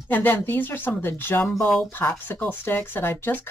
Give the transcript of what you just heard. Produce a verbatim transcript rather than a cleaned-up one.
And then these are some of the jumbo popsicle sticks that I've just